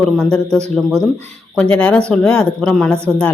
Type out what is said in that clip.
ஒரு மந்திரத்தை சொல்லும்போதும் கொஞ்ச நேரம் சொல்லுவேன். அதுக்கப்புறம் மனசு வந்து.